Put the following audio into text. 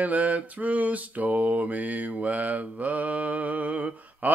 It through stormy weather.